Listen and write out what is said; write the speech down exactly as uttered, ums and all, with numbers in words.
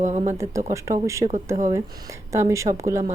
আমাদের তো কষ্ট অবশ্যই করতে হবে। তো আমি সবগুলা।